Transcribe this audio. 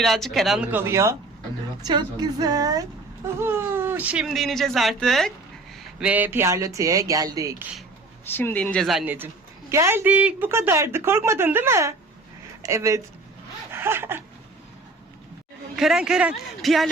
Birazcık karanlık oluyor. Anne bak. Çok güzel. Uhu, şimdi ineceğiz artık. Ve Pierre Loti'ye geldik. Şimdi ineceğiz anneciğim. Geldik. Bu kadardı. Korkmadın değil mi? Evet. Karen Karen. Pierre.